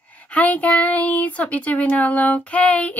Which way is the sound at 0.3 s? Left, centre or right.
Left.